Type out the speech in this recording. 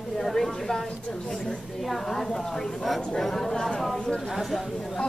Yeah, Ricky Byington.